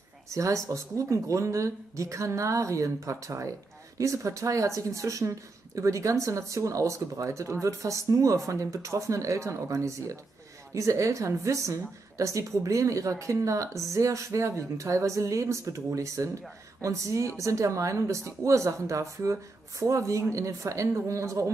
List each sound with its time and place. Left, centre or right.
0.3 s a woman's voice: right